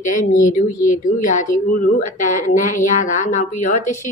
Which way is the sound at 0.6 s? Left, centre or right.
Left.